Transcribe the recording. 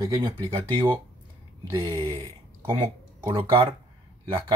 Pequeño explicativo de cómo colocar las